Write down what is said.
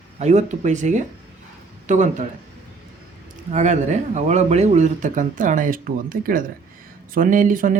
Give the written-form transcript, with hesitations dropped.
50 ಪೈಸೆಗೆ ತೊಗೊತಾಳೆ. ಹಾಗಾದರೆ ಅವಳ ಬಳಿ ಉಳಿದಿರ್ತಕ್ಕಂಥ ಹಣ ಎಷ್ಟು ಅಂತ ಕೇಳಿದ್ರೆ, ಸೊನ್ನೆಯಲ್ಲಿ ಸೊನ್ನೆ.